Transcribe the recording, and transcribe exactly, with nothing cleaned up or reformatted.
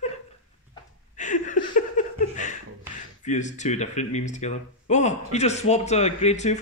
Fused two different memes together. Oh, you just swapped a grade two.